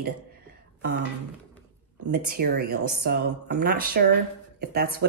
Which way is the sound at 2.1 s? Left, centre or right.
Right.